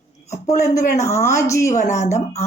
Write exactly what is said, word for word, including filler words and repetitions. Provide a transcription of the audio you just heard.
അപ്പോൾ എന്ത് വേണം? ആജീവനാന്തം.